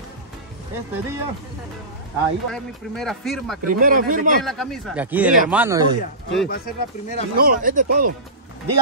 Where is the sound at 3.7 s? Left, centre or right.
Right.